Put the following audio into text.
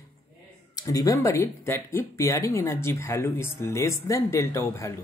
Remember it that if pairing energy value is less than delta O value.